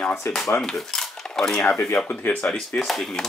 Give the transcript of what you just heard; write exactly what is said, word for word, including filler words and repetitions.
यहाँ से बंद, और यहाँ पे भी आपको ढेर सारी स्पेस देखने को।